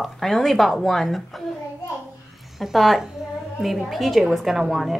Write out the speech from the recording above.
I only bought one. I thought maybe PJ was gonna want it.